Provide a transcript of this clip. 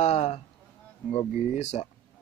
Nggak bisa.